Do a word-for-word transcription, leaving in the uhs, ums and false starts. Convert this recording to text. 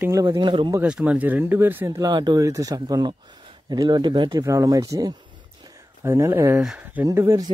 ஸ்டார்டிங்கில் பார்த்தீங்கன்னா ரொம்ப கஷ்டமாக இருந்துச்சு. ரெண்டு பேர் சேர்ந்துலாம் ஆட்டோ இழுத்து ஸ்டார்ட் பண்ணோம். இடையில வாட்டி பேட்டரி ப்ராப்ளம் ஆயிடுச்சு. அதனால ரெண்டு பேர்.